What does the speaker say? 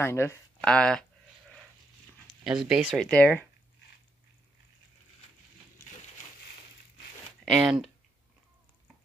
Kind of. Has a base right there. And